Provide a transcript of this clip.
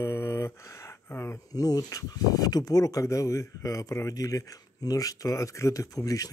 Ну вот в ту пору, когда вы проводили множество открытых публичных.